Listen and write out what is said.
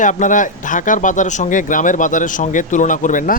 আপনারা ঢাকার বাজারের সঙ্গে গ্রামের বাজারের সঙ্গে তুলনা করবেন না।